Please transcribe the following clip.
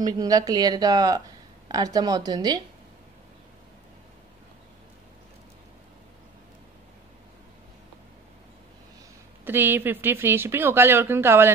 మీకు ఇంకా క్లియర్గా అర్థమవుతుంది. 350 free shipping. ఒకవేళ ఎవరికైనా కావాలంటే.